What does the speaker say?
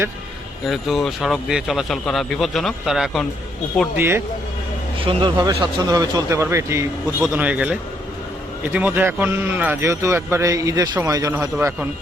যেহেতু সড়ক দিয়ে চলাচল করা বিপজ্জনক, তারা এখন উপর দিয়ে সুন্দরভাবে স্বাচ্ছন্দ্যভাবে চলতে পারবে এটি উদ্বোধন হয়ে গেলে। ইতিমধ্যে এখন যেহেতু একবারে ঈদের সময়, জন্য হয়তো এখন।